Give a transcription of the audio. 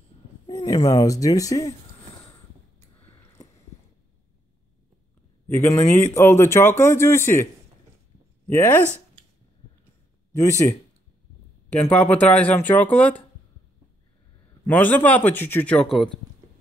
Minnie Mouse, Juicy. You're gonna need all the chocolate, Juicy? Yes? Juicy, can Papa try some chocolate? Можно, папа, чуть-чуть chocolate?